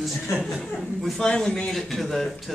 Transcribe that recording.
We finally made it to the